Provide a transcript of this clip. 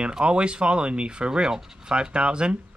And always following me, for real. 5,000.